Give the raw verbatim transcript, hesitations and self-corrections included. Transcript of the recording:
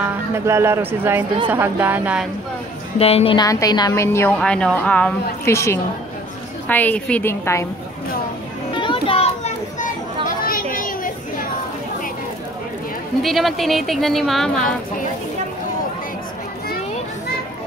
Naglalaro si Zion dun sa hagdanan. Then, inaantay namin yung ano, um, fishing. Ay, feeding time. Hindi naman tinitignan ni Mama.